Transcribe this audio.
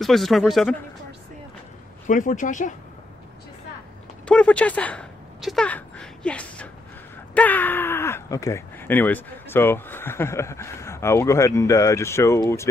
This place is 24/7? 24 chasa? 24 chasa. 24 chasa. Chasa. Yes. Da! Okay. Anyways, so we'll go ahead and just show today.